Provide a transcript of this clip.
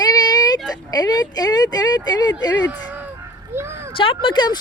Evet. Evet, evet, evet, evet, evet. Çarp bakalım.